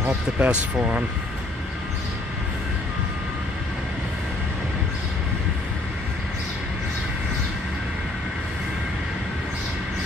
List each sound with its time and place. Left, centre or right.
0.4 s speech: right